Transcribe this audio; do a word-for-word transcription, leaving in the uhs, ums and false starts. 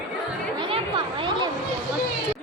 അങ്ങനെ പറയല്ലേ.